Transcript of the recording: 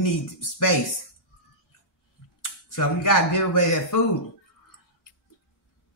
Need space. So we got to give away that food.